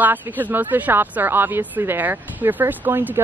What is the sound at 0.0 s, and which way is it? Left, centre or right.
Speech, right.